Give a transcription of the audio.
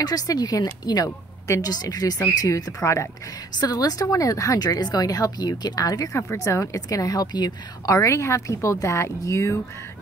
Interested, you can, then just introduce them to the product. So the list of 100 is going to help you get out of your comfort zone. It's going to help you already have people that you